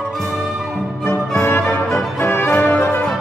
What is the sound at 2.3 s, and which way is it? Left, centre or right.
Music, left.